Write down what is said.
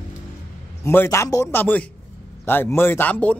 18 4 30. Đây, 18 4.